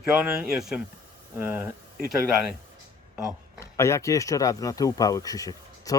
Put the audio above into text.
Jestem i tak dalej. O. A jakie jeszcze rady na te upały, Krzysiek? Co